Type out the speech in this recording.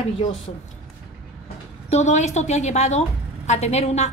Maravilloso. Todo esto te ha llevado a tener una